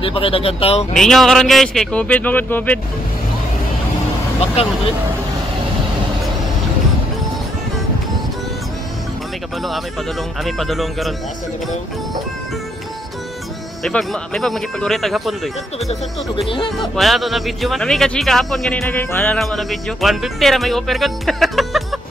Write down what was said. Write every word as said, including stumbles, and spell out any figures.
Di pa kay daghang tao. Mingaw karon guys kay COVID magud COVID. Bakang mo. Ami kabalo, ami padulong, ami padulong karon. May pag may pag makipag-urit hapon doy. Sakto kita sakto to ganiha. Wala to na video man. Nami ka chika hapon ganina guys. Wala na mo na video. one fifty ra may offer gud.